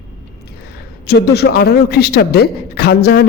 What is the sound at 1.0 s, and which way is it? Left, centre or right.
A man's voice, left.